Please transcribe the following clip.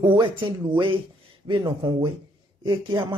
Uwẹ tin lu ẹre vbene ọ khọn wẹ, ekia ma.